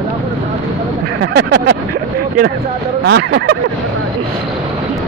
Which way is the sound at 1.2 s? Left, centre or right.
Right.